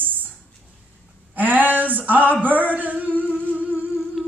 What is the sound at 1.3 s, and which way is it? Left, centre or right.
Speech, right.